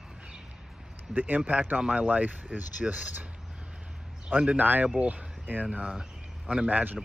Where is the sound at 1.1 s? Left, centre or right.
Right.